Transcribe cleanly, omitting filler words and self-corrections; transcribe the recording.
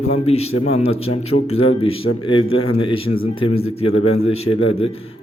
Yapılan bir işlemi anlatacağım. Çok güzel bir işlem. Evde hani eşinizin temizlik ya da benzeri şeylerde.